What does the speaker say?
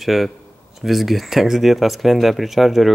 Čia visgi teks dėt tą sklendę prie chargerio.